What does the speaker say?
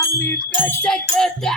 நீ பேச்ச கேட்டு.